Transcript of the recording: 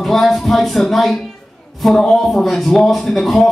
Glass pipes a night for the offerings, lost in the cost.